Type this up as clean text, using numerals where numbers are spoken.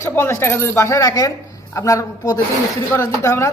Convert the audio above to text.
150 টাকা যদি বাসায় রাখেন, আপনার প্রতিদিন মিস্ত্রি খরচ দিতে হবে না।